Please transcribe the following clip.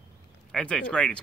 I'd say it's great. It's